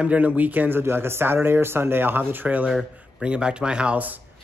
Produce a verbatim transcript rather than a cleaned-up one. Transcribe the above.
During the weekends, I'll do like a Saturday or Sunday, I'll have the trailer, bring it back to my house.